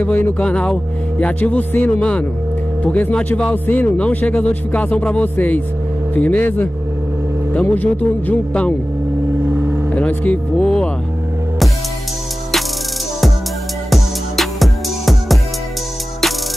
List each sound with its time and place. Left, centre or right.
0.0 s speech: left
0.4 s speech: centre
7.7 s speech: left
9.5 s vehicle: right
9.8 s speech: left
10.6 s speech: centre
13.8 s music: centre